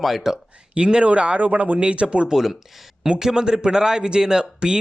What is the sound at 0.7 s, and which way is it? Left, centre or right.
Speech, right.